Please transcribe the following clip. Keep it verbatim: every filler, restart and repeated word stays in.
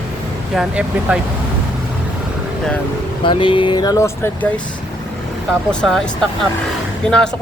Yan, F B type. Yan. Bali, na lost thread guys. Tapos sa stock up. Pinasok.